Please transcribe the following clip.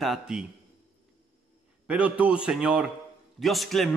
A ti. Pero tú, Señor, Dios clemente,